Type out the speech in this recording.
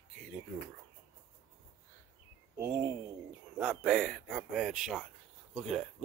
Cajun Guru. Ooh, not bad. Not bad shot. Look at that.